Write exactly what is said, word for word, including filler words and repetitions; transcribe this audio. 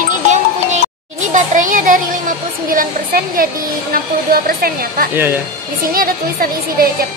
Ini dia mempunyai, ini baterainya dari lima puluh sembilan persen jadi enam puluh dua persen ya Kak. Iya, ya. Di sini ada tulisan isi daya.